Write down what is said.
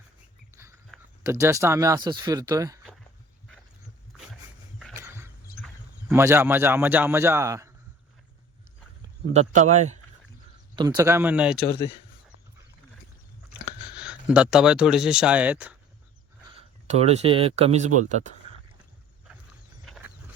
तर जस्ट आम्ही असंच फिरतोय. मजा मजा मजा मजा. दत्ताबाई, तुमचं काय म्हणणं आहे याच्यावरती? दत्ताबाई थोडेसे शाय आहेत, थोडेसे कमीच बोलतात.